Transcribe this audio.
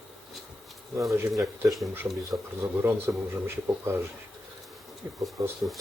No ale ziemniaki też nie muszą być za bardzo gorące, bo możemy się poparzyć. I po prostu.